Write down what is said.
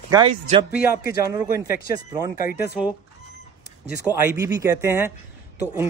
Guys जब भी आपके जानवरों को इन्फेक्शियस ब्रोंकाइटिस हो, जिसको IB भी कहते हैं, तो।